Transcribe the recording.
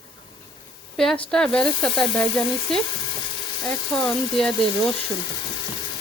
পেঁয়াজটা বেরেস্তাটায় ভেজা নিছি, এখন দিয়ে দিই রসুন।